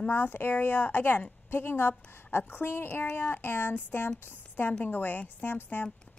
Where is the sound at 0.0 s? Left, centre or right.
Left.